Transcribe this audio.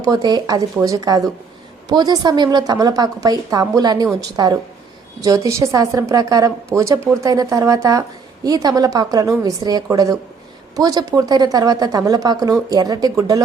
పోతే అది పూజ కాదు. పూజ సమయంలో తమలపాకుపై తాంబూలాన్ని ఉంచుతారు. జ్యోతిష్య శాస్త్రం ప్రకారం పూజ పూర్తయిన తర్వాత ఈ తమలపాకులను విసిరేయకూడదు. పూజ పూర్తయిన తర్వాత తమలపాకును ఎర్రటి గుడ్డలో